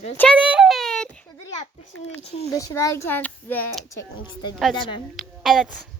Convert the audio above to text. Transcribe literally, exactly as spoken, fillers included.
Çadır. Çadır yaptık. Şimdi içini döşelerken size çekmek istedik, Evet. değil mi? Evet.